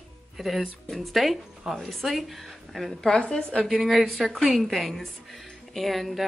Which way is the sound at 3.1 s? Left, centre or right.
Centre.